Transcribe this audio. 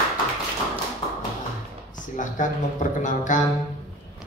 Nah, silahkan memperkenalkan.